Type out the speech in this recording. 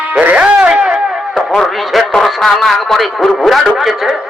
রে তখন রিঝে তোর শালা একবারে ঘুরঘুরা ঢুকেছে।